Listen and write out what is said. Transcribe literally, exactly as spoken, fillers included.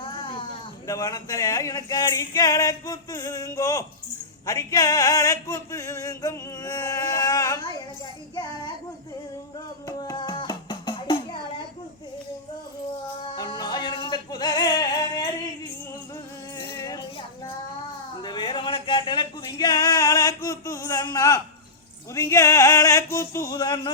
இந்த வனத்துல எனக்கு அடிக்கால குத்துதுங்கோ, அடிக்கால குத்துதுங்கோ. எனக்கு அடிக்கால குத்துதுங்கோ, அடிக்கால குத்துதுங்கோ. அண்ணா, எனக்கு இந்த குதிரை நெருங்கி வந்து அண்ணா, இந்த வீரமலை காட்டுல குதிங்கால குத்துதண்ணா, குதிங்கால குத்துதண்ணா.